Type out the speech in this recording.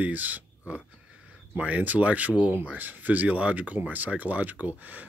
My intellectual, my physiological, my psychological.